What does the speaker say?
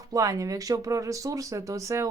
Планів. Якщо про ресурси, то це